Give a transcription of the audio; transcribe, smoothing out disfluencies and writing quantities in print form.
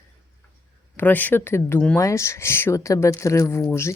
Про що ти думаєш, що тебе тривожить?